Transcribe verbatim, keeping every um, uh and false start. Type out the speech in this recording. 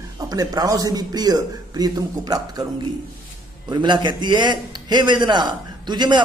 अपने प्राणों से भी प्रिय प्रियतम को प्राप्त करूंगी। उर्मिला कहती है, हे वेदना, तुझे मैं।